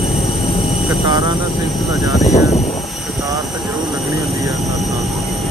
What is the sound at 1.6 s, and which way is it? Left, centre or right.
Speech, centre.